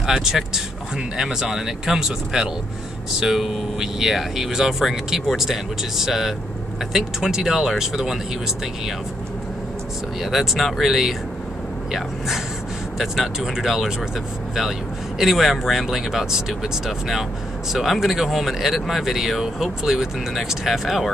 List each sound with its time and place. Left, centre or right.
0.0 s speech: centre
10.2 s speech: centre
13.0 s speech: centre
15.1 s speech: centre